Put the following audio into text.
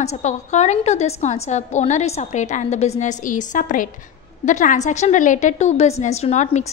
According to this concept, owner is separate and the business is separate. The transaction related to business do not mix.